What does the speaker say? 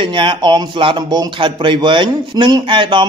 អាជ្ញាអមសាលាដំបងខេត្តព្រៃវែង និងឯកឧត្តម។